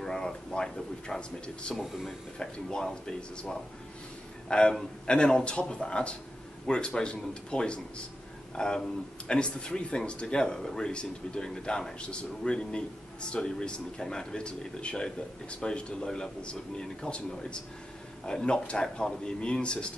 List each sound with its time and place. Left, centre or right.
0.0 s speech: centre
1.8 s speech: centre
2.3 s speech: centre